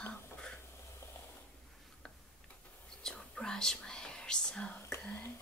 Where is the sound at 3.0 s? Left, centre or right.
Centre.